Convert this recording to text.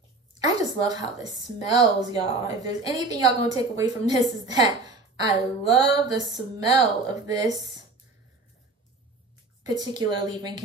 I just love how this smells, y'all. If there's anything y'all gonna take away from this is that I love the smell of this particular leave-in.